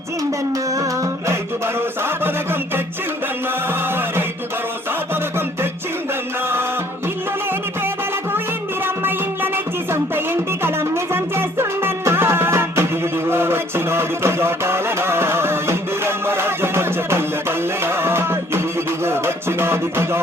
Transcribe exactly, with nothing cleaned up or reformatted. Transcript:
చిందన్నా. రైతు భరోసా పథకం తెచ్చిందన్నా, రైతు భరోసా పథకం తెచ్చిందన్నా. ఇల్లు లేని పేదలకు ఇందిరమ్మ ఇండ్లనిచ్చి సొంత ఇంటి కలం నిజం చేస్తుందన్నా. ఇదిగో వచ్చినాది ప్రజాపాలన, ఇందిరమ్మ రాజ్యం వచ్చే పల్లె పల్లెనా. ఇదిగో వచ్చినాది ప్రజా.